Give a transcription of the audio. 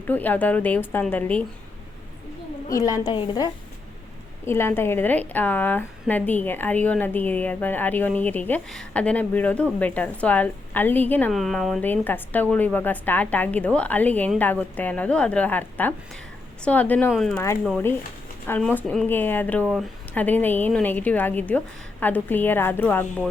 ಯಾವ್ದಾದ್ರು ದೇವಸ್ಥಾನದಲ್ಲಿ, ಇಲ್ಲ ಅಂತ ಹೇಳಿದರೆ ನದಿಗೆ, ಹರಿಯೋ ನದಿಗೆ ಅಥವಾ ಹರಿಯೋ ನೀರಿಗೆ ಅದನ್ನು ಬಿಡೋದು ಬೆಟರ್. ಸೊ ಅಲ್ಲಿಗೆ ನಮ್ಮ ಒಂದು ಏನು ಕಷ್ಟಗಳು ಇವಾಗ ಸ್ಟಾರ್ಟ್ ಆಗಿದೋ ಅಲ್ಲಿಗೆ ಎಂಡ್ ಆಗುತ್ತೆ ಅನ್ನೋದು ಅದರ ಅರ್ಥ. ಸೊ ಅದನ್ನು ಒಂದು ಮಾಡಿ ನೋಡಿ. ಆಲ್ಮೋಸ್ಟ್ ನಿಮಗೆ ಅದರಿಂದ ಏನು ನೆಗೆಟಿವ್ ಆಗಿದೆಯೋ ಅದು ಕ್ಲಿಯರ್ ಆದರೂ ಆಗ್ಬೋದು.